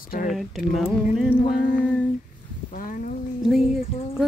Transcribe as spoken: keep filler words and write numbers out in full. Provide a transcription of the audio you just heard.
Start to moan and whine. Finally, Leah.